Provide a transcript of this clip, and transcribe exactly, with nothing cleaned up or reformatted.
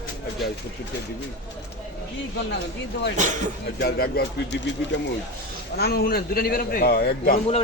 আচ্ছা, সত্তর টাকা দিবি? কি কর না, কি তোমার? আচ্ছা, দেখবো, তুই দিবি দুইটা মই। আমি শুনেন, দুটা নিবেন আপনি? হ্যাঁ, একদম।